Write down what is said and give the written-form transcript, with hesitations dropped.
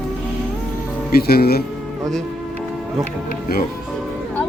Bir tane daha. Hadi. Yok mu? Yok.